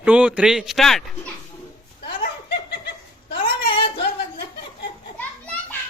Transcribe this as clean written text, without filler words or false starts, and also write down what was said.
2, 3, start.